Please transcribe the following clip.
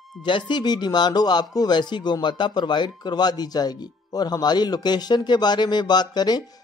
जैसी भी डिमांड हो आपको वैसी गौ माता प्रोवाइड करवा दी जाएगी। और हमारी लोकेशन के बारे में बात करें।